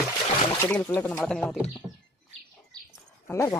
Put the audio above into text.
அந்த செடிகள் ஃபுல்லாக இப்போ இந்த மழை தண்ணி தான் ஊற்றிட்டு இருக்கோம். நல்லா இருக்கும்.